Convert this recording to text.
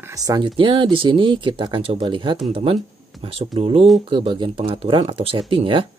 Selanjutnya di sini kita akan coba lihat teman-teman, masuk dulu ke bagian pengaturan atau setting ya.